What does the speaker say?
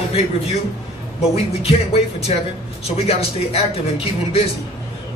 Pay-per-view, but we can't wait for Tevin, so we got to stay active and keep him busy.